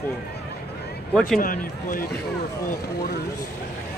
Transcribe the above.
First time you've played 4 full quarters.